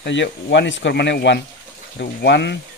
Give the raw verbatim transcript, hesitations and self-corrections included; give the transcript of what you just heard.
Ia one square mane one. One.